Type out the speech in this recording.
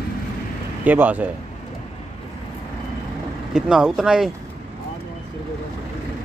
के भाव है? कितना है? उतना ही।